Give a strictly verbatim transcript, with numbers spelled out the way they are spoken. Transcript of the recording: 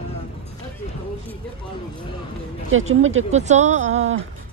Giờ chúng mình được có gió à.